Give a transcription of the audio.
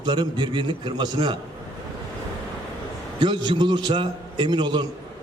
Birbirini kırmasına göz yumulursa emin olun.